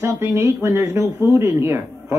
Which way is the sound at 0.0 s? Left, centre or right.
Right.